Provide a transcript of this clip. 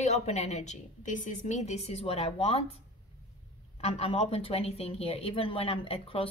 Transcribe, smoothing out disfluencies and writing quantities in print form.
Open energy. This is me. This is what I want. I'm open to anything here. Even when I'm at cross.